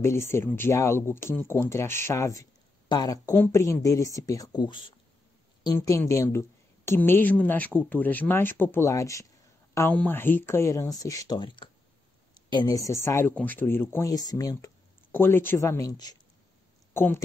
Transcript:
Estabelecer um diálogo que encontre a chave para compreender esse percurso, entendendo que mesmo nas culturas mais populares há uma rica herança histórica. É necessário construir o conhecimento coletivamente.